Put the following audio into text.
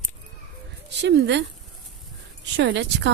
Şimdi şöyle çıkan